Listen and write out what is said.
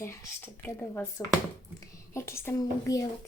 Szczotka do włosów. Jakieś tam mgiełki.